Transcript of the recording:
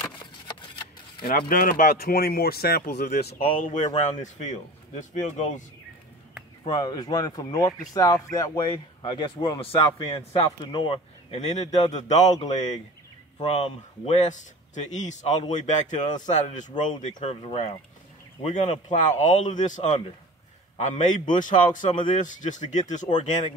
And I've done about 20 more samples of this all the way around this field. This field is running from north to south that way. I guess we're on the south end, south to north. And then it does the dog leg from west to east all the way back to the other side of this road that curves around. We're gonna plow all of this under. I may bush hog some of this just to get this organic